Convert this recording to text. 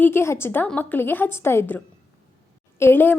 ಹೀಗೆ ಹಚ್ಚುತ್ತಾ ಮಕ್ಕಳಿಗೆ ಹಚ್ತಾ ಇದ್ರು. ಎಳೆ.